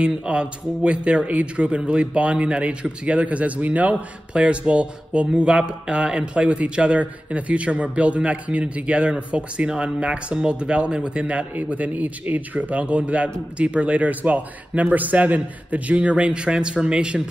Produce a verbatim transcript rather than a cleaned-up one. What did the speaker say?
Uh, with their age group and really bonding that age group together, because as we know, players will will move up uh, and play with each other in the future, and we're building that community together, and we're focusing on maximal development within that within each age group. I'll go into that deeper later as well. Number seven, the Junior Reign Transformation